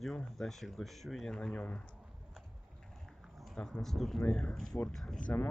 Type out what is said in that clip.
Датчик дощу є на ньому. Так, наступний Ford C.